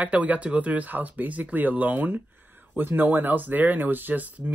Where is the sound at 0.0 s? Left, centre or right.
Right.